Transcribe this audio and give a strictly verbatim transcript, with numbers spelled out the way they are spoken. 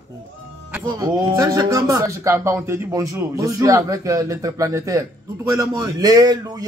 Oh, Serge Kamba. Serge Kamba, on te dit bonjour. Bonjour. Je suis avec euh, l'interplanétaire. Tutukwela moyo. Lelu.